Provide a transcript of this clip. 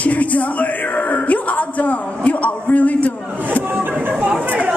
You're dumb. Slayer! You are dumb. You are really dumb.